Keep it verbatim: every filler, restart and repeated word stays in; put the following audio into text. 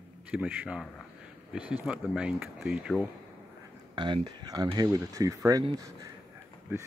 Timișoara. This is not the main cathedral, and I'm here with the two friends. This